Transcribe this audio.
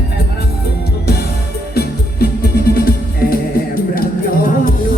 แอบรักน้อง